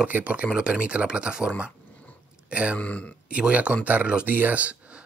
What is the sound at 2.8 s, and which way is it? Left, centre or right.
Speech, left.